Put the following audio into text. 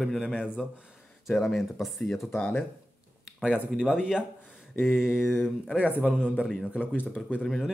3 milioni e mezzo, cioè veramente pazzia totale. Ragazzi, quindi va via. E ragazzi, va all'Union Berlino che l'acquista per quei 3 milioni.